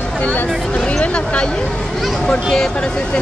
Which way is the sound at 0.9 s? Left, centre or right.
Left.